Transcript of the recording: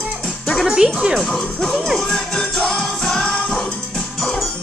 They're gonna beat you. Go dance.